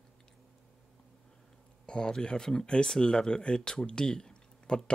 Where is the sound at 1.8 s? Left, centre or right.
Centre.